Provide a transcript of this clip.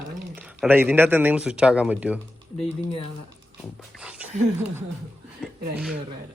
എടാ, ഇതിന്റെ അകത്ത് എന്തെങ്കിലും സ്വിച്ച് ആക്കാൻ പറ്റുമോ? ഇതിങ്ങനെ ഒരു 500 രൂപ.